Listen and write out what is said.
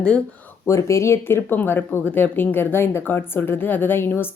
ஒரு பெரிய திருப்பம் வரப்போகுது அப்படிங்கிறது தான் இந்த கார்டு சொல்கிறது. அதை தான் யூனிவர்ஸ்.